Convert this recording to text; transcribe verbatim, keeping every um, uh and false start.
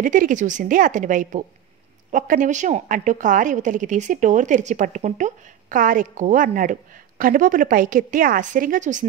వెనుతిరిగి చూసింది అతని వైపు. ఒక్క నిమిషం అంటూ కారు యువతలికి తీసి డోర్ తెరిచి పట్టుకుంటూ కారెక్కు అన్నాడు. కనుబొబులు పైకెత్తి ఆశ్చర్యంగా చూసింది.